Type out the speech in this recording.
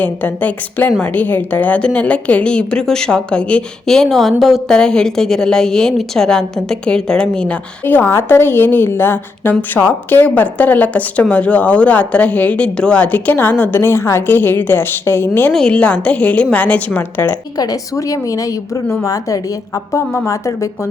ಅಂತಂತ ಎಕ್ಸ್ಪ್ಲೇನ್ ಮಾಡಿ ಹೇಳ್ತಾಳೆ. ಅದನ್ನೆಲ್ಲ ಕೇಳಿ ಇಬ್ಬರಿಗೂ ಶಾಕ್ ಆಗಿ, ಏನು ಅನುಭವದ ಥರ ಹೇಳ್ತಾ ಇದ್ದೀರಲ್ಲ, ಏನು ವಿಚಾರ ಅಂತಂತ ಕೇಳ್ತಾಳೆ ಮೀನಾ. ಅಯ್ಯೋ, ಆ ಥರ ಏನೂ ಇಲ್ಲ, ನಮ್ಮ ಶಾಪ್ಗೆ ಬರ್ತಾರಲ್ಲ ಕಸ್ಟಮರು, ಅವರು ಆ ಥರ ಹೇಳಿದ್ರು, ಅದಕ್ಕೆ ನಾನು ಅದನ್ನೇ ಹಾಗೆ ಹೇಳಿದೆ ಅಷ್ಟೇ, ಇನ್ನೇನು ಇಲ್ಲ ಅಂತ ಹೇಳಿ ಮ್ಯಾನೇಜ್ ಮಾಡ್ತಾಳೆ. ಈ ಕಡೆ ಸೂರ್ಯ ಮೀನಾ ಇಬ್ರು ಮಾತಾಡಿ ಅಪ್ಪ ಅಮ್ಮ ಮಾತಾಡಬೇಕು.